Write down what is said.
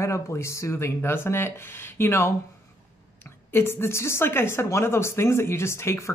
Incredibly soothing, doesn't it? You know, it's just like I said, one of those things that you just take for